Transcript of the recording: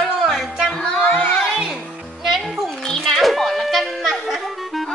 อร่อยจังเลย งั้นถุงนี้นะขอละกันนะ